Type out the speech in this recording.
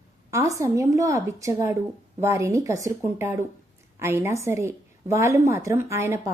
ఆ సమయంలో ఆ బిచ్చగాడు వారిని కసురుకుంటాడు. అయినా సరే వాళ్ళు మాత్రం ఆయన.